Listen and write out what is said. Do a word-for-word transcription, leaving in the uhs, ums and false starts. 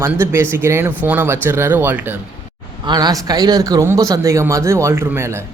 வந்து பேசிக்கிறேன்னு ஃபோனை வச்சிடுறாரு வால்டர். ஆனால் ஸ்கைலருக்கு ரொம்ப சந்தேகமாது வால்டர் மேலே.